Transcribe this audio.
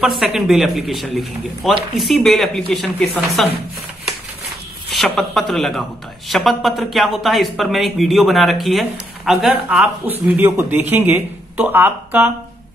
पर second bail application लिखेंगे और इसी बेल एप्लीकेशन के संग संग शपथ पत्र लगा होता है। शपथ पत्र क्या होता है, इस पर मैंने एक वीडियो बना रखी है। अगर आप उस वीडियो को देखेंगे तो आपका